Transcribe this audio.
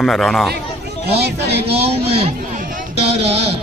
है राणा। आपके गांव में जा रहा है।